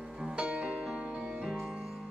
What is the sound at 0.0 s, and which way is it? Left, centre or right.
Music, centre.